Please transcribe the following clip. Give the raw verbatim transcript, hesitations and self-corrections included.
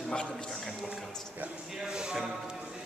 Macht nämlich gar keinen Podcast. Ja. Ähm,